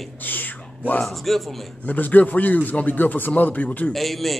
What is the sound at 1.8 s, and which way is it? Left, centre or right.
A man's voice, left.